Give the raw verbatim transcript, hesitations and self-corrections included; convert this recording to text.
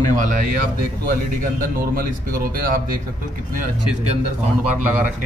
होने वाला है। ये आप देखते हो L E D के अंदर नॉर्मल स्पीकर होते हैं, आप देख सकते हो कितने अच्छे इसके अंदर साउंड बार लगा रखे हैं।